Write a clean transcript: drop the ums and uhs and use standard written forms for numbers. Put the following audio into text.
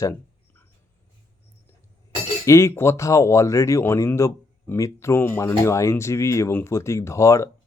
এই কথা অলরেডি অনিন্দ্য মিত্র মাননীয় আইনজীবী এবং প্রতীক ধর।